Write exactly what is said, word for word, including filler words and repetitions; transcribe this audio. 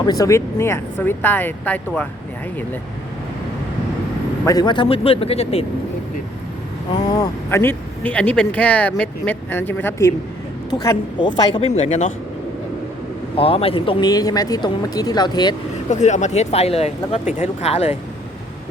เป็นสวิตช์เนี่ยสวิตช์ใต้ใต้ตัวเนี่ยให้เห็นเลย หมายถึงว่าถ้ามืดๆมันก็จะติด มืดติด อ๋อ อันนี้นี่อันนี้เป็นแค่เม็ดเม็ดอันนั้นใช่ไหมทับทิม ทุกคันโอ้ไฟเขาไม่เหมือนกันเนาะ อ๋อหมายถึงตรงนี้ใช่ไหมที่ตรงเมื่อกี้ที่เรา test ก็คือเอามา test ไฟเลย แล้วก็ติดให้ลูกค้าเลย